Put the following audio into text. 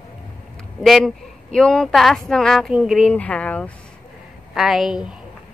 Then, yung taas ng aking greenhouse ay